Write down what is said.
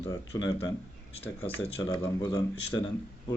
Tuner'den, işte kaset çalardan buradan işlenen.